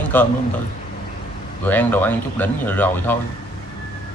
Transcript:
Cơm nữa ông Tư. Rồi ăn đồ ăn chút đỉnh vừa rồi thôi.